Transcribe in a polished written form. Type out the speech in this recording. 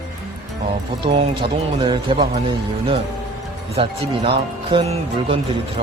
보통 자동문을 개방하는 이유는 이삿짐이나 큰 물건들이